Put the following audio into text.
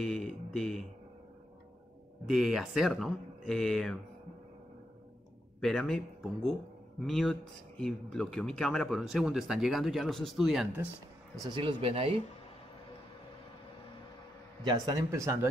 De hacer, ¿no? Espérame, pongo mute y bloqueo mi cámara por un segundo. Están llegando ya los estudiantes. No sé si los ven ahí. Ya están empezando a